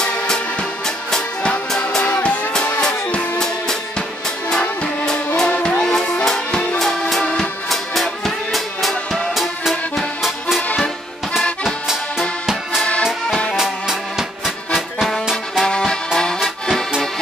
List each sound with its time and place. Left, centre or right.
0.8 s music: centre
4.5 s music: centre
11.6 s accordion: centre
13.3 s music: centre
13.6 s music: centre
15.6 s music: centre